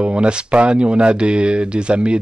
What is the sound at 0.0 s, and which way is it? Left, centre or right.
Speech, right.